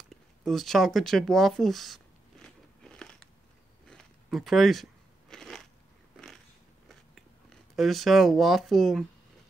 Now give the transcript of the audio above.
Those chocolate chip waffles. They're crazy. I just had a waffle.